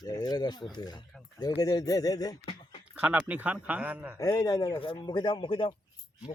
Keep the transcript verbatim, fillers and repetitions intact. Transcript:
এবার দশ করতে দে দে দে দে দে। খান, আপনি খান, খান। এই না না না, মুখে দাও, মুখে দাও।